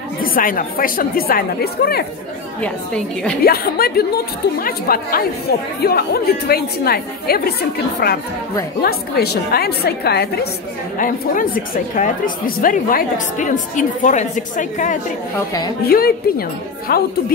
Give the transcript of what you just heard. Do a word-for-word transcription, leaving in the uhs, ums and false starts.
Designer, fashion designer, is correct? Yes, thank you. Yeah, maybe not too much, but I hope you are only twenty-nine, everything in front. Right. Last question. I am psychiatrist. I am forensic psychiatrist with very wide experience in forensic psychiatry. Okay. Your opinion, how to be